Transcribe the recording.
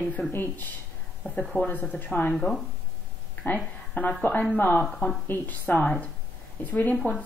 From each of the corners of the triangle, okay, and I've got a mark on each side. It's really important.